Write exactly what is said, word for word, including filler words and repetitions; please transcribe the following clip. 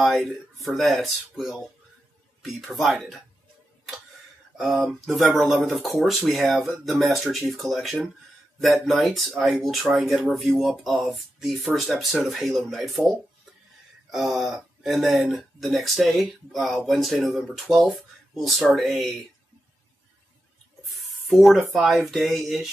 For that will be provided. Um, November eleventh, of course, we have the Master Chief Collection. That night, I will try and get a review up of the first episode of Halo Nightfall. Uh, and then the next day, uh, Wednesday, November twelfth, we'll start a four to five day-ish.